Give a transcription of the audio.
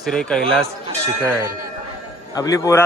श्री कैलास शिखर. आपली पोरा.